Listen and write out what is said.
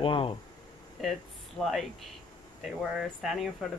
Wow. It's like they were standing in front of